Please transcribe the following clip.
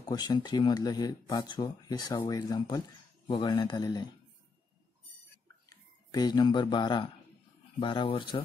Question थ्रीमधलं हे पाचवं, हे सहावं example वगळण्यात आलेलं आहे. Page number 12, 12वरचं.